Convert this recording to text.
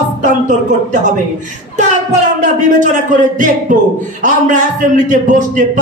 হস্তান্তর করতে হবে। তারপর আমরা বিবেচনা করে দেখব আমরা অ্যাসেম্বলিতে বসতে।